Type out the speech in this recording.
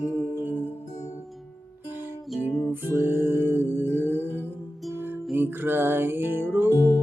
ยิ้มฝืน ให้ใครรู้